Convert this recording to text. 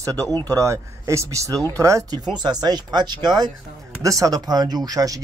Ultra, S22 Ultra, телефон состояние ш пачкай, 256.